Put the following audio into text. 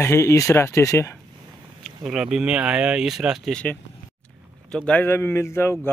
है इस रास्ते से और अभी मैं आया इस रास्ते से। तो गाइस अभी मिलता हूँ।